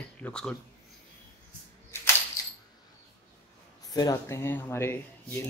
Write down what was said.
Looks good. फिर आते हैं हमारे ये।